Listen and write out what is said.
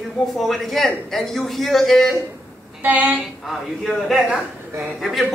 You move forward again and you hear a Tang. Ah, you hear that ah? Dia punya.